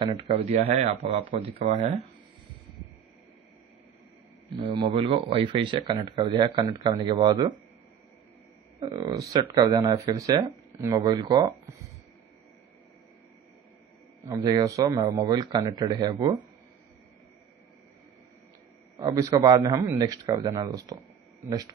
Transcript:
Connect कर दिया है, यहाँ पर आपको दिख रहा है मोबाइल को वाईफाई से कनेक्ट कर दिया है। कनेक्ट करने के बाद सेट कर देना है फिर से मोबाइल को। अब देखिए दोस्तों मेरा मोबाइल कनेक्टेड है। अब इसके बाद में हम नेक्स्ट कर देना दोस्तों। नेक्स्ट।